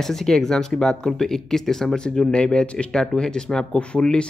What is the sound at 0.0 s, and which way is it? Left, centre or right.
Speech, centre.